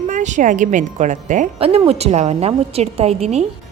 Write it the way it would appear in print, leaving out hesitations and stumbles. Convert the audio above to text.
Mash ಆಗಿ ಬೆಂದ್ಕೊಳ್ಳುತ್ತೆ. ಒಂದು ಮುಚ್ಚಳವನ್ನು ಮುಚ್ಚಿಡ್ತಾ ಇದ್ದೀನಿ.